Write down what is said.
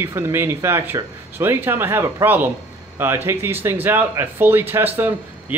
From the manufacturer. So anytime I have a problem, I take these things out, I fully test them.